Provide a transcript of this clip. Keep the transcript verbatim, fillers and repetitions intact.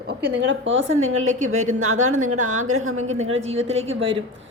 Okay, നിങ്ങളുടെ person നിങ്ങളിലേക്ക് വരുന്ന, അതാണ് നിങ്ങളുടെ ആഗ്രഹമെങ്കിൽ നിങ്ങളുടെ ജീവിതത്തിലേക്ക് വരും.